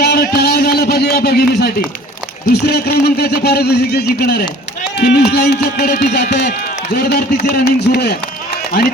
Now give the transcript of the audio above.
टाळ्या झाला पाहिजे या भगिनीसाठी. दुसऱ्या क्रमांकाचं पारितोषिक ते जिंकणार आहे. फिनिश लाईनच्या कडे ती जाते. जोरदार तिचे रनिंग सुरू आहे आणि.